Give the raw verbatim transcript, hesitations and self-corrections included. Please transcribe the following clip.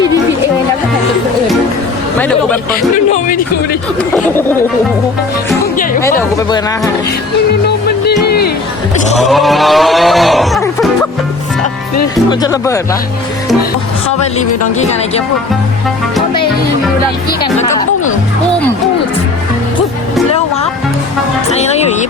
D P A นะแต่คนอื่น ไม่เดี๋ยวกูไปเปิด ดูนมไม่ดูดิ ใหญ่ ไม่เดี๋ยวกูไปเบิร์หน้าให้ มึงดูนมมันดิ มันจะระเบิดปะเข้าไปรีวิวดองกี้กันไอเกียพูด ก็ไปรีวิวดองกี้กัน แล้วก็ปุ้ง ปุ้ม ปุ้ง ปุ๊บเร็ววับอันนี้เราอยู่ญี่